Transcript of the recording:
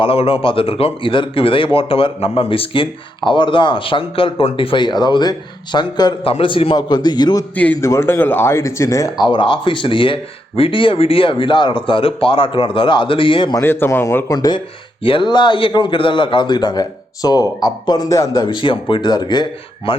பல வருடம் பார்த்துட்டு இருக்கோம். இதற்கு விதை போட்டவர் நம்ம மிஸ்கின். அவர் தான் சங்கர் 25, அதாவது சங்கர் தமிழ் சினிமாவுக்கு வந்து 25 வருடங்கள் ஆயிடுச்சுன்னு அவர் ஆஃபீஸ்லேயே விடிய விடிய விழா நடத்தாரு, பாராட்டு நடத்தாரு. அதுலேயே மணிரத்னம் முதற்கொண்டு எல்லா இயக்கமும் கிட்டத்தட்ட கலந்துக்கிட்டாங்க. ஸோ அப்போ இருந்தே அந்த விஷயம் போயிட்டு தான் இருக்குது.